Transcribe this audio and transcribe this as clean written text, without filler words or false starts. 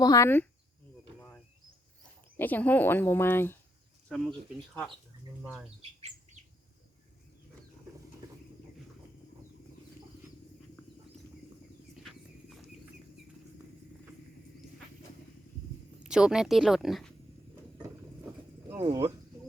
บ่หัน มันบ่ได้มา ได้จังฮู้อันบ่มา ซ้ำมันก็เป็นขะมันมา จูบในตีรถนะ โอ้ย